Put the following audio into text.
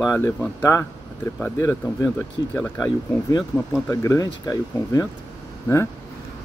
Levantar a trepadeira, estão vendo aqui que ela caiu com o vento, uma planta grande caiu com o vento, né?